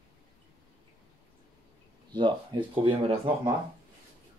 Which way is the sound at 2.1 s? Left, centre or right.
Centre.